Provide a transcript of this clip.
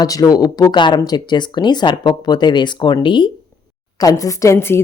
మధ్యలో ఉప్పు కారం చెక్ చేసుకుని సరిపోకపోతే వేసుకోండి. కన్సిస్టెన్సీ.